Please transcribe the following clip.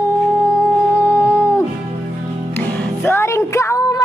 Sering kau.